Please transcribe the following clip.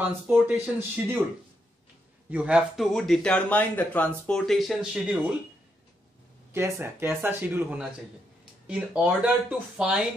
Transportation schedule. You have to determine the transportation schedule. कैसा कैसा schedule होना चाहिए in order to find.